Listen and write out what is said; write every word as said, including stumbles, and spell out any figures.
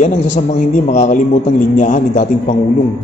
Yan ang isa sa mga hindi makakalimutang linyahan ni dating Pangulong.